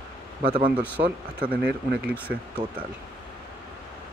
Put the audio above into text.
Va tapando el sol hasta tener un eclipse total.